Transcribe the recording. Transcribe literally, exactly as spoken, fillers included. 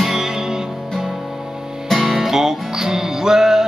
僕は。